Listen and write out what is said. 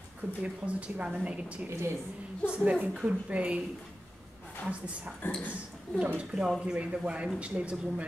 could be a positive and a negative. It is. So that it could be, as this happens, the doctor could argue either way, which leaves a woman.